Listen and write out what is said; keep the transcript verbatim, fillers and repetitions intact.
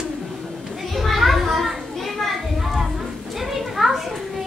Nimm ihn raus. Nimm ihn raus.